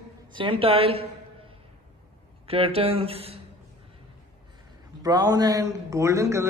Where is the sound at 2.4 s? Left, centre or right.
Centre.